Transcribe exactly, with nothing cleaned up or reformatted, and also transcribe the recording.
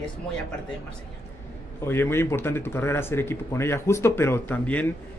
Es muy aparte de Marcela. Oye, muy importante tu carrera, hacer equipo con ella, justo, pero también.